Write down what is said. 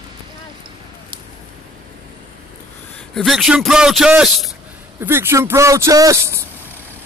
Eviction protest! Eviction protest!